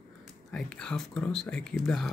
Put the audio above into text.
I half cross, I keep the half.